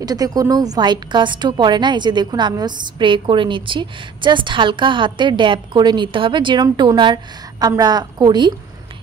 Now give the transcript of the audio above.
এটাতে কোনো হোয়াইট কাস্টও পড়ে না। এই যে দেখুন, আমিও স্প্রে করে নিচ্ছি, জাস্ট হালকা হাতে ড্যাব করে নিতে হবে, যেরকম টোনার আমরা করি।